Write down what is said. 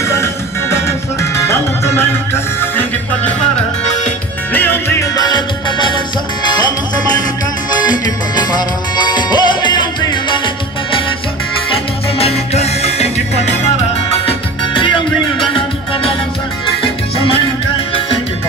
Danado pra balançar, balança, mas não cai, ninguém pode parar. Leãozinho danado pra balançar, balança, mas não cai, ninguém pode parar. Ô leãozinho danado pra balançar, balança, mas não cai, ninguém pode parar. Leãozinho danado pra balançar, balança, mas não cai, ninguém pode.